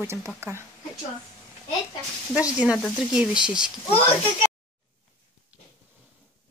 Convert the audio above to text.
Будем пока. А что? Это? Подожди, надо другие вещички прибрать.